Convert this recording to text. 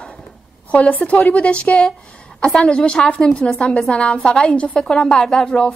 خلاصه طوری بودش که اصلا راجبش حرف نمی‌تونستم بزنم. فقط اینجا فکر کنم برادر.